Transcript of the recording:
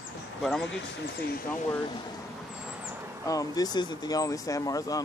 But I'm gonna get you some seeds, don't worry. This isn't the only San Marzano.